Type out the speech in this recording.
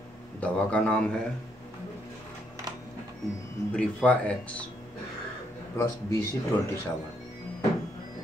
दवा का नाम है ब्रीफा x plus BC 27।